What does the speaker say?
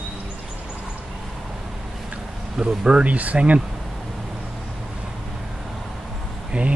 Little birdie singing.